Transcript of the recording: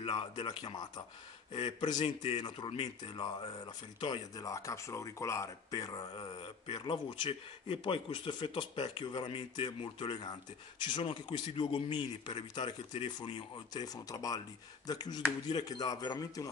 Della chiamata. È presente naturalmente la feritoia della capsula auricolare per la voce e poi questo effetto a specchio veramente molto elegante. Ci sono anche questi due gommini per evitare che il telefono traballi da chiuso. Devo dire che dà veramente una